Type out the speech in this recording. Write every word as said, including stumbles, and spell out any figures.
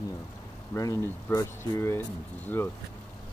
You know, running his brush through it and his little.